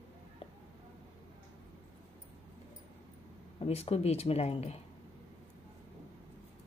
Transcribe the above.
अब इसको बीच में लाएंगे।